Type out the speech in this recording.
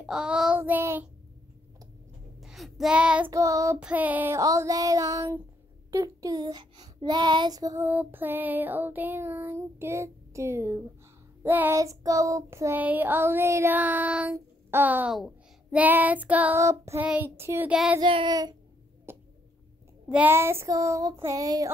All day. Let's go play all day long. Do do. Let's go play all day long. Do do. Let's go play all day long. Oh, let's go play together. Let's go play.